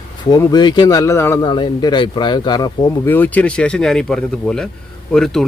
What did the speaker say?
Form ഉപയോഗിക്കാൻ നല്ലതാണെന്നാണ് എൻ്റെ ഒരു അഭിപ്രായം. കാരണം ഫോം ഉപയോഗിച്ചതിന് ശേഷം ഞാൻ ഈ പറഞ്ഞതുപോലെ ഒരു തുണി.